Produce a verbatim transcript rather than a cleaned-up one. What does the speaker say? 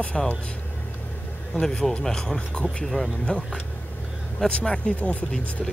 Afhaalt, dan heb je volgens mij gewoon een kopje warme melk. Maar het smaakt niet onverdienstelijk.